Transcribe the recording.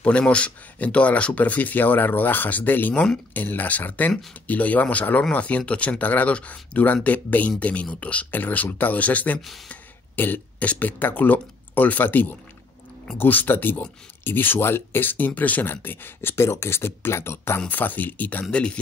Ponemos en toda la superficie ahora rodajas de limón en la sartén y lo llevamos al horno a 180 grados durante 20 minutos. El resultado es este, el espectáculo olfativo, gustativo y visual es impresionante. Espero que este plato tan fácil y tan delicioso